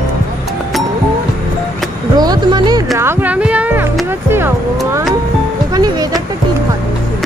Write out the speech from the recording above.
রোদ মানে রাগ, আমি ভাবছি ভগবান, ওখানে ওয়েদারটা কি ভালো ছিল।